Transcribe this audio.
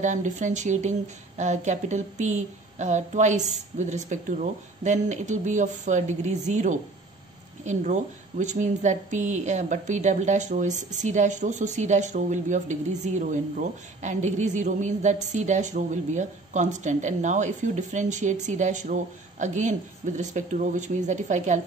I am differentiating capital P twice with respect to rho, then it will be of degree 0 in rho, which means that P, but P double dash rho is C dash rho, so C dash rho will be of degree 0 in rho, and degree 0 means that C dash rho will be a constant. And now if you differentiate C dash rho again with respect to rho, which means that if I calculate